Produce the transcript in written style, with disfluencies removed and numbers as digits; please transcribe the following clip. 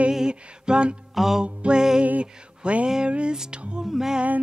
Run away, where is tall man?